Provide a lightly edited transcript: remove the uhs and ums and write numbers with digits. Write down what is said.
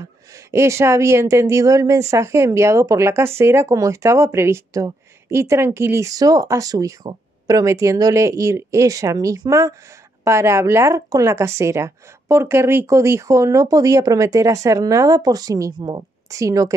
Ella había entendido el mensaje enviado por la casera como estaba previsto y tranquilizó a su hijo, prometiéndole ir ella misma para hablar con la casera, porque Rico, dijo, no podía prometer hacer nada por sí mismo, sino que